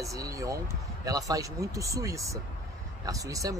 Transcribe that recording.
Em Lyon, ela faz muito Suíça. A Suíça é